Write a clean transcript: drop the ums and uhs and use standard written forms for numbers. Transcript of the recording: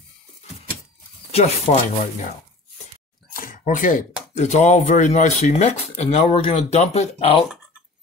Just fine right now. Okay, it's all very nicely mixed, and now we're going to dump it out.